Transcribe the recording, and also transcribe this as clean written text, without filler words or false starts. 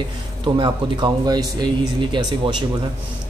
तो मैं आपको दिखाऊंगा इस ईजिली कैसे वॉशेबल है।